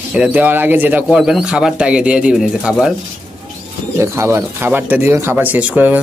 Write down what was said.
এটা দেওয়ার আগে যেটা করবেন, খাবারটা আগে দিয়ে দিবেন। এই যে খাবারটা দিবেন, খাবার শেষ করে।